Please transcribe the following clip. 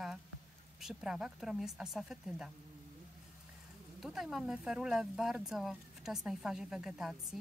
Przyprawa, którą jest asafetyda. Tutaj mamy ferulę w bardzo wczesnej fazie wegetacji.